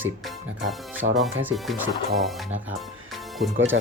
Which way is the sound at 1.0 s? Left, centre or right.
Right.